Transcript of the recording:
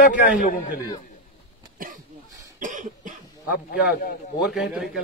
क्या है इन लोगों के लिए? अब क्या और कहीं तरीके?